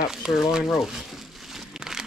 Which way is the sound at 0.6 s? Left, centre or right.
Centre.